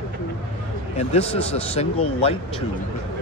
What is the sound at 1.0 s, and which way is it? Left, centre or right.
A man's voice, centre.